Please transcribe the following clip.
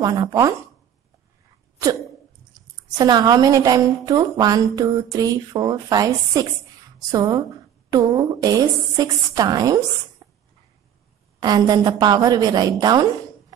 1 upon 2. So now how many times 2? 1, 2, 3, 4, 5, 6. So 2 is 6 times, and then the power we write down.